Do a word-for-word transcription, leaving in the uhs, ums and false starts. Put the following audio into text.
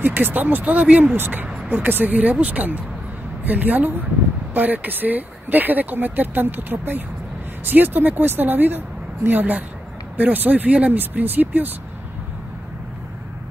Y que estamos todavía en busca, porque seguiré buscando el diálogo para que se deje de cometer tanto atropello. Si esto me cuesta la vida, ni hablar, pero soy fiel a mis principios.